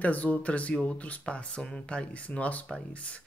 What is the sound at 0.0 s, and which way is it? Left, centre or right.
Speech, left.